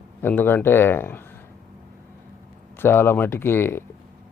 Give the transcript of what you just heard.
ఎందుకంటే చాలా మటుకి.